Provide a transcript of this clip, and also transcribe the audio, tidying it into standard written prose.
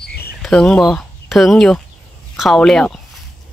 ถึงบ่ ถึงอยู่ เข้าแล้ว